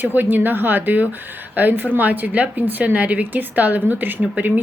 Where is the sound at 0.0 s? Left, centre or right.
Right.